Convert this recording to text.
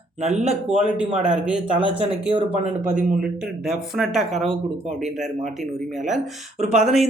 நல்ல குவாலிட்டி மாடாக இருக்குது. தலைச்சனுக்கே ஒரு 12-13 லிட்டர் டெஃபினட்டாக கறவை கொடுக்கும் அப்படின்றார் மாட்டின் உரிமையாளர். ஒரு 15.